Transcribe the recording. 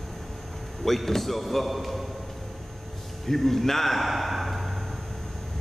Wake yourself up. Hebrews 9.